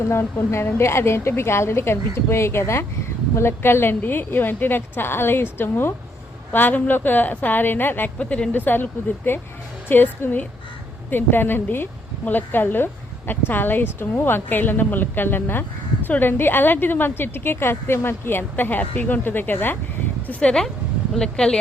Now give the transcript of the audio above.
అనుకుంటున్నానండి. అదేంటి మీకు ఆల్రెడీ కనిపించిపోయాయి కదా ములక్కాళ్ళండి. ఇవంటే నాకు చాలా ఇష్టము. వారంలో ఒకసారైనా లేకపోతే 2 సార్లు కుదిరితే చేసుకుని తింటానండి. ములక్కాళ్ళు నాకు చాలా ఇష్టము, వంకాయలన్నా ములక్కాళ్ళన్నా. చూడండి, అలాంటిది మన చెట్టుకే కాస్తే మనకి ఎంత హ్యాపీగా ఉంటుందో కదా. చూసారా ములక్కాళ్ళు.